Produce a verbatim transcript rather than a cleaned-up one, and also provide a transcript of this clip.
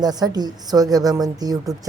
साठी स्वर्गभ्रमंती यूट्यूब.